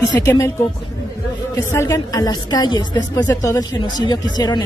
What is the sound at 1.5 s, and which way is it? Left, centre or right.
A woman's voice, centre.